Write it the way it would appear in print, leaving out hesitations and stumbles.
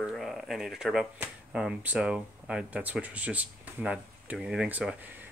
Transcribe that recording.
NA to turbo. So that switch was just not doing anything. So I